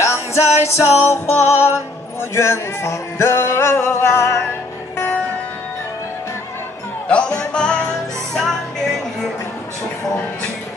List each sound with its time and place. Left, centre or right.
0.0 s music: left
7.1 s music: centre